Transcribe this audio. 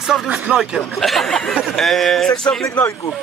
Seksownym gnojkiem. Seksowny gnojku.